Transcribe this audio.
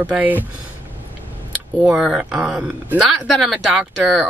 Or not that I'm a doctor.